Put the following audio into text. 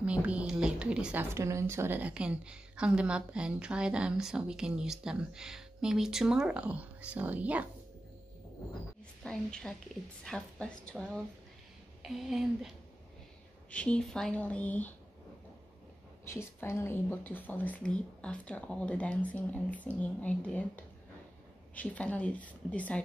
Maybe later this afternoon so that I can hang them up and try them so we can use them maybe tomorrow. So yeah. It's time check, it's 12:30 and she's finally able to fall asleep after all the dancing and singing I did. She finally decided.